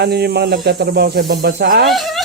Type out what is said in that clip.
Ano yung mga nagtatrabaho sa ibang bansa, ah?